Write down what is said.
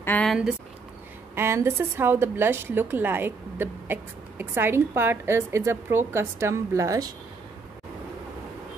And this is how the blush look like. The exciting part is it's a pro custom blush.